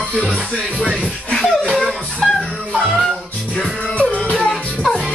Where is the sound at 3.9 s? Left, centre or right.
Left.